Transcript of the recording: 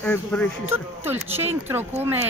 Tutto il centro come